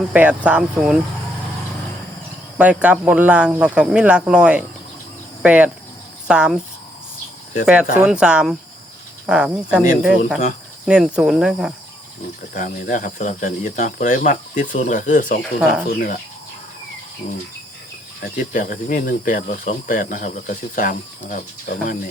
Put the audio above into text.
830 ไปกลับบนราง แล้วก็มีหลักร้อย 83 803 ค่ะ มีส่ำนี้เด้อค่ะ เน้นศูนย์เนาะ เน้นศูนย์เด้อค่ะ ก็ตามนี้นะครับ สำหรับอาจารย์อีทนะ ผู้ใดมักติดศูนย์ก็คือ 20 ค่ะ 30 นี่แหละ ไอ้ติดแปดก็จะมี 18 กับ 28 นะครับ แล้วก็ 13 นะครับ ประมาณนี้